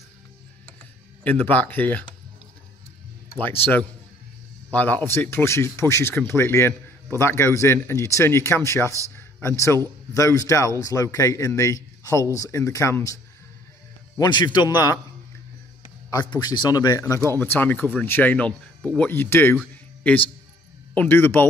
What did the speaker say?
In the back here, like so, like that. Obviously it pushes completely in, but that goes in, and you turn your camshafts until those dowels locate in the holes in the cams. Once you've done that, I've pushed this on a bit and I've got on the timing cover and chain on, but what you do is undo the bolt.